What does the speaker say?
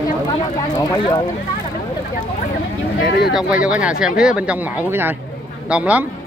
Còn mấy vô. Thì đi vô trong quay cho cả nhà xem phía bên trong mộ cả nhà. Đông lắm.